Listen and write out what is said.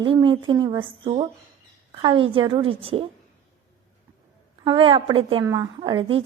લીલી મેથીની વસ્તુઓ ખાવી જરૂરી છે. હવે આપણે તેમાં અડધી